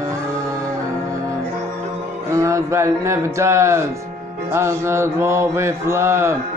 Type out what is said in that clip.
But it never does. I was war with love.